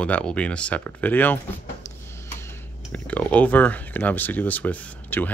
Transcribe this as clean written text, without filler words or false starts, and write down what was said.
That will be in a separate video. I'm going to go over. You can obviously do this with two